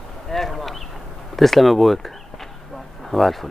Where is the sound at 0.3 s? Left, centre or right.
Centre.